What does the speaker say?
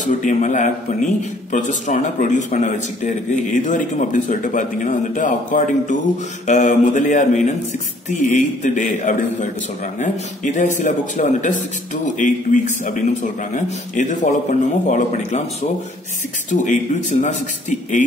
Luteum மேல act பண்ணி ப்ரொஜெஸ்ட்ரானை produce பண்ண வச்சுக்கிட்டே இருக்கு. எது வரைக்கும் அப்படின்னு சொல்லிட்டு பாத்தீங்கன்னா வந்துட்டு according to Mudaliar Menon 68th day அப்படின்னு சொல்லிட்டு சொல்றாங்க. இதே சில புக்ஸ்ல வந்துட்டு 6 to 8 weeks அப்படின்னு சொல்றாங்க. எது ஃபாலோ பண்ணுமோ ஃபாலோ பண்ணிக்கலாம். So 6 to 8 weeks இல்லைன்னா 68.